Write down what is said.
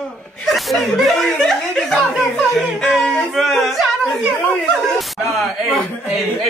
There's billions of niggas out here. Hey, bro. Nah, hey.